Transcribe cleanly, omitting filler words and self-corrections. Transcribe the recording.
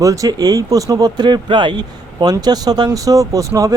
বলছে এই প্রশ্নপত্রের প্রায় 50% প্রশ্ন হবে।